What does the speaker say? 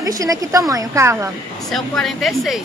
Vestindo aqui tamanho, Carla? Esse é o 46.